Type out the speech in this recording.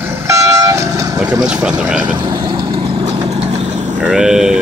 Look how much fun they're having. Hooray.